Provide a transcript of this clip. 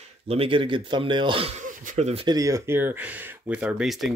Let me get a good thumbnail for the video here with our basting.